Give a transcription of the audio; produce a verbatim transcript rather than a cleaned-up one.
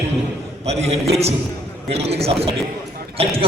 పదిహేను యూనిట్స్ కరెక్ట్గా.